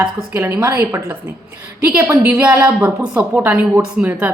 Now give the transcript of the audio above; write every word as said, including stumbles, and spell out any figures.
टास्कच केला नाही. मला हे पटलंच नाही. ठीक आहे, पण दिव्याला भरपूर सपोर्ट आणि वोट्स मिळतात.